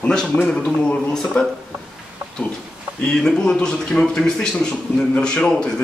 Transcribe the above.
Головне, щоб ми не видумували велосипед тут і не були дуже такими оптимістичними, щоб не розчаровуватись.